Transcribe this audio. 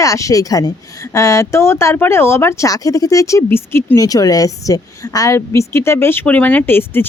আসে এখানে। তো তারপরে ও আবার চা খেতে খেতে দেখছি বিস্কিট নিয়ে চলে এসছে, আর বিস্কিটটা বেশ পরিমাণে টেস্টি।